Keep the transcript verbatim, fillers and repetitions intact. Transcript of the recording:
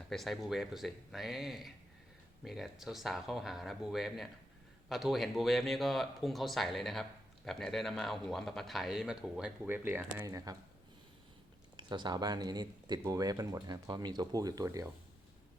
ไปไซส์ Blue Wave ดูสินี่ มีแต่สาวๆเข้าหานะ Blue Wave เนี่ย ปลาทูเห็น Blue Wave นี่ก็พุ่งเข้าใส่เลยนะครับ แบบเนี้ยเดินมาเอาหัวแบบมาไถมาถูให้ Blue Wave เลียให้นะครับ สาวๆบ้านนี้นี่ติด Blue Wave กันหมดฮะเพราะมีตัวผู้อยู่ตัวเดียว